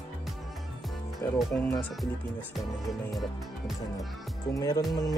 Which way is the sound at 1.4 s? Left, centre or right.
Centre.